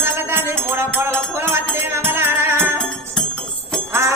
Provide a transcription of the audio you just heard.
మూడో పొడల పూల.